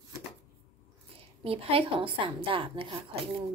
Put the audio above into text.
มีไพ่ของสามดาบนะคะ ขออีกหนึ่ง